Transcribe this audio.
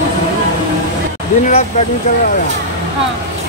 दिन रात पैकिंग चल रहा है। हाँ।